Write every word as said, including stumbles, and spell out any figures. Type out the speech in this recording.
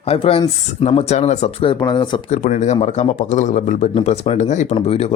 Hi friends, நம்ம சேனலை subscribe பண்ணாதுங்க, subscribe பண்ணிவிடுங்க. மறக்காமல் பக்கத்தில் இருக்கிற bell button press பண்ணிவிடுங்க. இப்போ நம்ம வீடியோ.